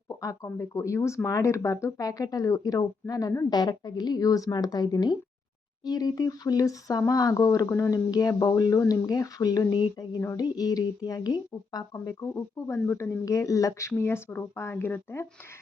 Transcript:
ಹಾಕ್ಕೊಬೇಕು, use ಮಾಡಿರಬಾರ್ದು. ಪ್ಯಾಕೆಟಲ್ಲಿ ಇರೋ ಉಪ್ಪನ್ನ ನಾನು ಡೈರೆಕ್ಟಾಗಿ ಇಲ್ಲಿ ಯೂಸ್ ಮಾಡ್ತಾಯಿದ್ದೀನಿ. ಈ ರೀತಿ ಫುಲ್ಲು ಸಮ ಆಗೋವರೆಗೂ ನಿಮಗೆ ಬೌಲು ನಿಮಗೆ ಫುಲ್ಲು ನೀಟಾಗಿ ನೋಡಿ ಈ ರೀತಿಯಾಗಿ ಉಪ್ಪು ಹಾಕ್ಕೊಬೇಕು. ಉಪ್ಪು ಬಂದ್ಬಿಟ್ಟು ನಿಮಗೆ ಲಕ್ಷ್ಮಿಯ ಸ್ವರೂಪ ಆಗಿರುತ್ತೆ.